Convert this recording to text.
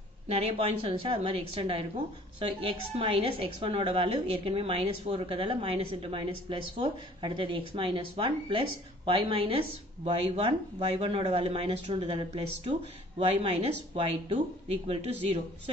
நிறைய பாயிண்ட்ஸ் வந்துச்சுன்னா அது மாதிரி எக்ஸ்டெண்ட் ஆயிருக்கும். So X minus X ஒன்னோட வேல்யூ ஏற்கனவே மைனஸ் ஃபோர் இருக்கிறதால minus into minus plus four. அடுத்தது x minus one plus y minus y one, y ஒன்னோட value minus டூன்றதால plus two, y minus y two equal to zero. So.